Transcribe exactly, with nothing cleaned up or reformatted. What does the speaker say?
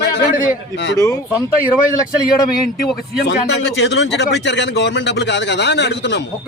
ఏంటిది? ఇప్పుడు సొంత ఇరవై ఐదు లక్షలు ఇవ్వడం ఏంటి? ఒక సీఎం సొంతంగా చేతుల నుంచి డబ్బులు ఇచ్చారు కానీ గవర్నమెంట్ డబ్బులు కాదు కదా అని అడుగుతున్నాము.